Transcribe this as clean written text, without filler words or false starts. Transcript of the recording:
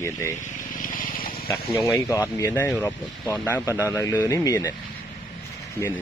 មានទេតែខ្ញុំអីក៏អត់មានដែររាប់ពាន់ដើមប៉ុន្តែនៅលើនេះមាន។